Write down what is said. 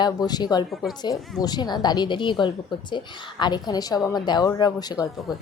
বসে গল্প করছে, বসে না দাঁড়িয়ে দাঁড়িয়ে গল্প করছে। আর এখানে সব আমার দেওররা বসে গল্প করছে।